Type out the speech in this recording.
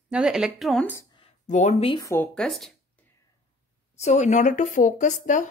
Now the electrons won't be focused. So in order to focus the